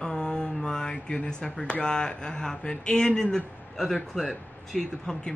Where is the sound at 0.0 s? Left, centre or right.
Centre.